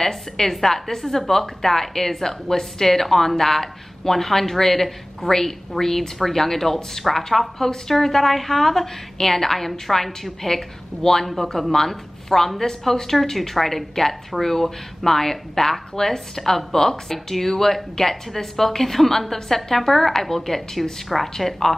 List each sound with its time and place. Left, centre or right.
0.0 s a woman's voice: centre